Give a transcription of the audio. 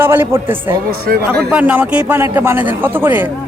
ধুলাবালি পড়তেছে। অবশ্যই। এখন পান না, আমাকে এই পান একটা বানিয়ে দেন। কত করে?